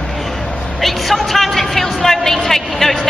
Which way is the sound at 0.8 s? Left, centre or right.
Centre.